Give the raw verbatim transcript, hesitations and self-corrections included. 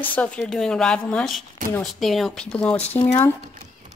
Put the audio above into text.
So if you're doing a rival match, you know, they know people know which team you're on.